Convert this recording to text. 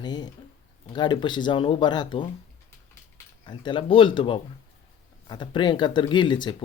आणि गाडीपाशी जाऊन उभा राहतो आणि त्याला बोलतो, बाबा आता प्रियंका तर गेलीच आहे.